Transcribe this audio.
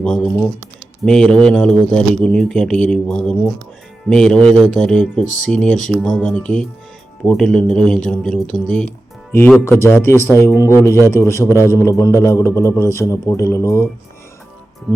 విభాగము, మే 24వ తారీఖు new category విభాగము, మే 25వ తారీఖు సీనియర్స్ విభాగానికి పోటీలు నిర్వహించడం జరుగుతుంది. ఈ యొక్క జాతీయ స్థాయి ఒంగోలు జాతి వృషభరాజముల బండలాగుడు బల ప్రదర్శన పోటీలలో.